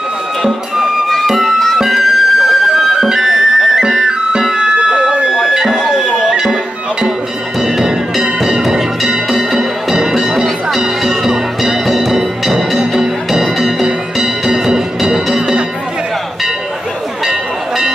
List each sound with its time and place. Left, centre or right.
1.2 s music: centre
2.7 s music: centre; by 5.3 s right
5.7 s a sound: centre
5.9 s music: centre
6.3 s music: right
7.6 s music: centre